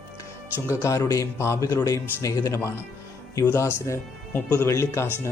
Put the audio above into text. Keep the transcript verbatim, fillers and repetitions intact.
ചുങ്കക്കാരുടെയും പാപികളുടെയും സ്നേഹിതനുമാണ്. യൂദാസിന് മുപ്പത് വെള്ളിക്കാശിന്.